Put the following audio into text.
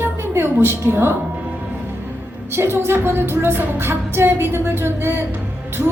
현민 배우 모실게요. 실종 사건을 둘러싸고 각자의 믿음을 쫓는 두